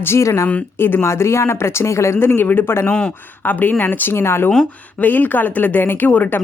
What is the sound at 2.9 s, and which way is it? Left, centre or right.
Speech, centre.